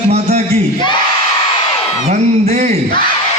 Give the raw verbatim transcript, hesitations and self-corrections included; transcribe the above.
మాతాకి వందే.